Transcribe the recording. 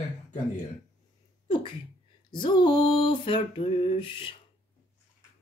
Garnelen. Okay. So, fertig.